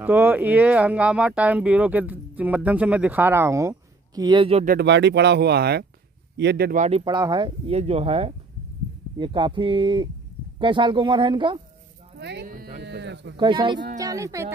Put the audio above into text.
तो ये हंगामा टाइम ब्यूरो के माध्यम से मैं दिखा रहा हूँ कि ये जो डेड बॉडी पड़ा हुआ है, ये डेड बॉडी पड़ा है, ये जो है ये काफ़ी कै साल की उम्र है इनका? कै साल? 40-45।